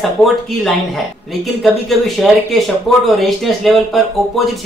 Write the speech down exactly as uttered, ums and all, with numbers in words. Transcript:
Support की line है, लेकिन कभी कभी शेयर के सपोर्ट और रेजिस्टेंस लेवल पर ऑपोजिट।